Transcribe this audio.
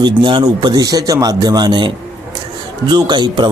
विज्ञान उपदेशाच्या माध्यमाने जो काही.